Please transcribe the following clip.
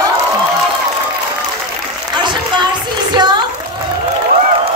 Arshad Warsi is here.